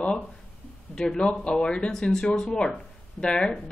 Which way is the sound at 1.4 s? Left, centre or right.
Centre.